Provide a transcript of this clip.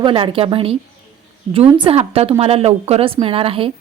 लाडक्या बहिणी, जूनचा हप्ता तुम्हाला लवकरच मिळणार आहे.